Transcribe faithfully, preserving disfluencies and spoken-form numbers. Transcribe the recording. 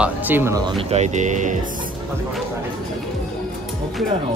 チームの飲み会です。僕らの。